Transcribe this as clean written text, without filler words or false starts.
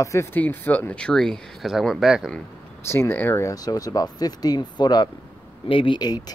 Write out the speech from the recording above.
15 foot in the tree, because I went back and seen the area, so it's about 15 foot up, maybe 18.